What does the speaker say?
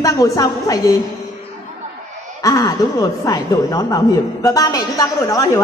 Ta ngồi sau cũng phải gì? À đúng rồi, phải đội nón bảo hiểm. Và ba mẹ chúng ta có đội nón bảo hiểm.